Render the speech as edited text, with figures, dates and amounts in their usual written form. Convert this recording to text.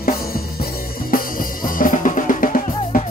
(no speech)